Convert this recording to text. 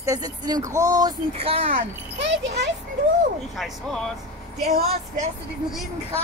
Der sitzt in dem großen Kran. Hey, wie heißt denn du? Ich heiße Horst. Der Horst, fährst du diesen riesen Kran?